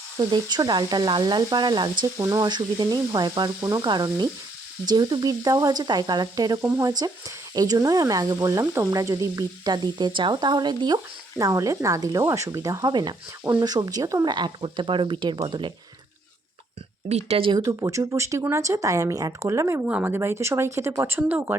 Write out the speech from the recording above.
তো দেখছো ডালটা লাল লাল পাড়া লাগছে, কোনো অসুবিধে নেই, ভয় পাওয়ার কোনো কারণ নেই। যেহেতু বিট দেওয়া হয়েছে তাই কালারটা এরকম হয়েছে। এই জন্যই আমি আগে বললাম তোমরা যদি বিটটা দিতে চাও তাহলে দিও, না হলে না দিলেও অসুবিধা হবে না। অন্য সবজিও তোমরা অ্যাড করতে পারো বিটের বদলে। বিটটা যেহেতু প্রচুর পুষ্টিগুণ আছে তাই আমি অ্যাড করলাম এবং আমাদের বাড়িতে সবাই খেতে পছন্দও করে।